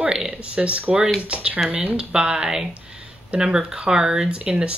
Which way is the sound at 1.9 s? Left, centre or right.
Centre.